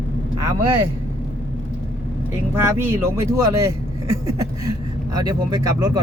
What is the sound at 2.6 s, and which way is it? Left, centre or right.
Speech, centre.